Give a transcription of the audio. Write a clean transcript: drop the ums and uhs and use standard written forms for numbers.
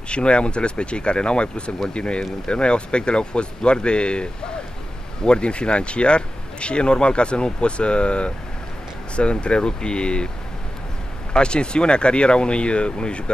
Și noi am înțeles pe cei care n-au mai putut să continue între noi, aspectele au fost doar de ordin financiar și e normal ca să nu poți să întrerupi ascensiunea, cariera unui jucător.